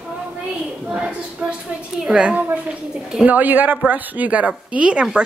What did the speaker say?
Oh wait, but I just brushed my teeth. I don't want to brush my teeth again. No, you got to brush. You got to eat and brush.